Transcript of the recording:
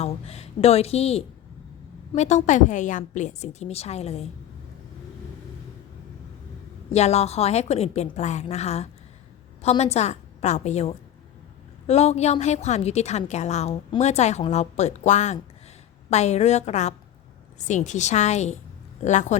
โดยที่ ไม่ต้องไปพยายามเปลี่ยนสิ่งที่ไม่ใช่เลย อย่ารอคอยให้คนอื่นเปลี่ยนแปลงนะคะ เพราะมันจะเปล่าประโยชน์ โลกย่อมให้ความยุติธรรมแก่เรา เมื่อใจของเราเปิดกว้าง ไปเลือกรับ สิ่งที่ใช่ และคน